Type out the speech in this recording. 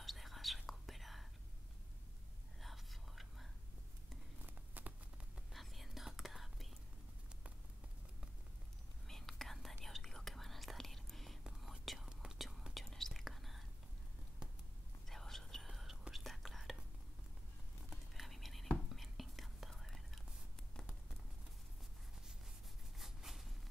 Los dejas recuperar la forma haciendo tapping. Me encantan, ya os digo que van a salir mucho, mucho, mucho en este canal. Si a vosotros os gusta, claro. Pero a mí me han encantado, de verdad.